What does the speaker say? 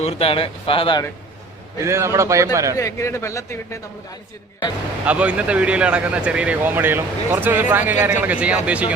സുഹൃത്താണ് ഫഹദാണ്. ഇത് നമ്മുടെ പയ്യന്മാരാണ്. എങ്ങനെയാണ് വെള്ളത്തിൽ വിട്ടേ നമ്മൾ കാണിച്ചു. അപ്പോൾ ഇന്നത്തെ വീഡിയോയിൽ നടക്കുന്ന ചെറിയ ചെറിയ കോമഡികളും കുറച്ച് പ്രാങ്ക് കാര്യങ്ങളൊക്കെ ചെയ്യാൻ ഉദ്ദേശിക്കുന്നു.